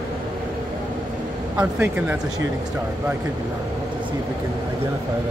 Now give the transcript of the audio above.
I'm thinking that's a shooting star, but I could be wrong. We'll have to see if we can identify that.